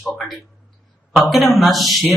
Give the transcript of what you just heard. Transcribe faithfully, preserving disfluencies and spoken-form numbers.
మర్చిపోకండి. పక్కనే ఉన్న షేర్.